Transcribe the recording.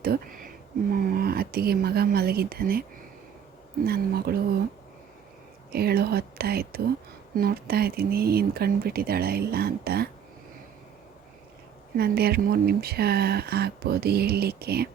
ಅತ್ತಿಗೆ ಮಗ ಮಲಗಿದ್ದಾನೆ. ನನ್ನ ಮಗಳು ಏಳೋ ಹೊತ್ತಾಯಿತು. ನೋಡ್ತಾ ಇದ್ದೀನಿ ಏನು ಕಣ್ಬಿಟ್ಟಿದ್ದಾಳ ಇಲ್ಲ ಅಂತ. ಇನ್ನೊಂದು 2-3 ನಿಮಿಷ ಆಗ್ಬೋದು ಏಳಲಿಕ್ಕೆ.